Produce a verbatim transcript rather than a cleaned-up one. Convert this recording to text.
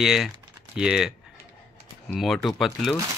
ये ये मोटू पतलू।